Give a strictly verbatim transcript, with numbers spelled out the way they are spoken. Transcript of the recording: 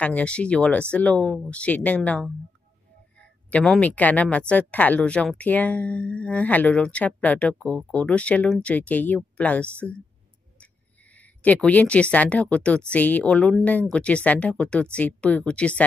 càng nhiều sử dụng là xí lô xí nâng nó cho mong mình cả nó mà chơi thả lù rong thia hà lù rong chắp lờ đâu cụ cụ đu xe luôn trừ chỉ yêu lờ sư chị cụ yên chỉ sản thao của tụi chị ô luôn nâng cụ chỉ sản thao của tụi chị bự cụ chỉ sản.